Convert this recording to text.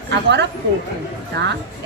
Agora há pouco, tá?